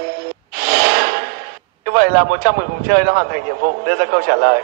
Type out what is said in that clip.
Như vậy là 100 người cùng chơi đã hoàn thành nhiệm vụ đưa ra câu trả lời.